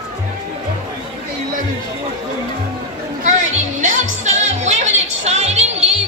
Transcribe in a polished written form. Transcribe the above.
Alrighty, next up, we have an exciting game.